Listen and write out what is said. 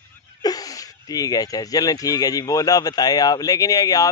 ठीक है, अच्छा चलें, ठीक है जी, बोला बताए आप, लेकिन ये कि आप।